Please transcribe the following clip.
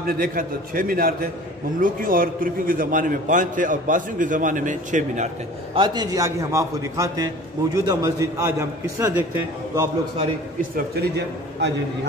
आपने देखा तो 6 मीनार थे, ममलूकियों और तुर्कियों के ज़माने में 5 थे और अब्बासियों के ज़माने में 6 मीनार थे। आते हैं जी आगे, हम आपको दिखाते हैं मौजूदा मस्जिद आज हम किस तरह देखते हैं। तो आप लोग सारे इस तरफ चली जाए, आ जाए जी।